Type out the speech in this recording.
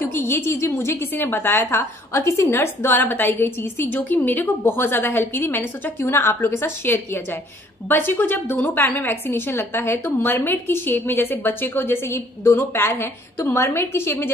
क्योंकि ये चीज भी मुझे किसी ने बताया था और किसी नर्स द्वारा बताई गई चीज थी जो कि मेरे को बहुत ज्यादा हेल्प की थी। मैंने सोचा क्यों ना आप लोगों के साथ शेयर किया जाए। बच्चे को जब दोनों पैर में वैक्सीनेशन लगता है तो मरमेड की शेप में, जैसे बच्चे को जैसे ये दोनों पैर हैं तो मरमेड की शेप में।